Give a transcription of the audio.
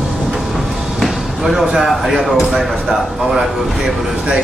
ご乗車ありがとうございました。まもなくケーブル下駅。